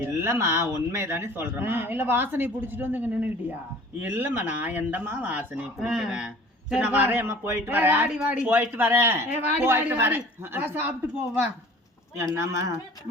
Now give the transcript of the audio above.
இல்லம்மா, உண்மைதானே சொல்றேம்மா. இல்ல வாசனை புடிச்சிட்டு வந்து இங்க நின்னுக்கிட்டியா? இல்லம்மா, நான் எந்தம்மா வாசனை பிடிக்கிறேன்? சரி, நான் வரேன்மா, போயிட்டு வரேன். வாடி, வாடி. போயிட்டு வரேன். ஏ வாடி வாடி வாடி, போயிட்டு வரேன். வா, சாப்பிட்டு போ வா. என்னம்மா?